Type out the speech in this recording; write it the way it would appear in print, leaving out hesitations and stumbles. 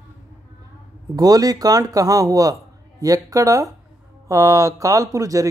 గోలీకాండ్ కహా హువా? ఎక్కడ కాల్పులు జరిగాయి?